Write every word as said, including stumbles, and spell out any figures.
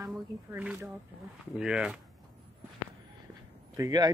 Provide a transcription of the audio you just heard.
I'm looking for a new dog bowl. Yeah. The guy.